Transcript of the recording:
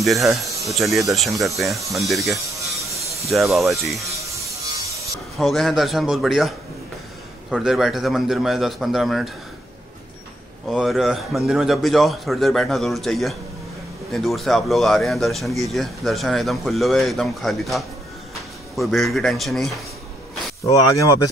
मंदिर है, तो चलिए दर्शन करते हैं मंदिर के। जय बाबा जी। हो गए हैं दर्शन, बहुत बढ़िया। थोड़ी देर बैठे थे मंदिर में, 10-15 मिनट। और मंदिर में जब भी जाओ थोड़ी देर बैठना ज़रूर चाहिए। इतनी दूर से आप लोग आ रहे हैं, दर्शन कीजिए। दर्शन एकदम खुले हुए, एकदम खाली था, कोई भीड़ की टेंशन नहीं। तो आगे वापस।